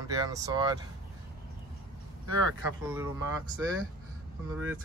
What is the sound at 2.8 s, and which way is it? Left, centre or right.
Speech, centre.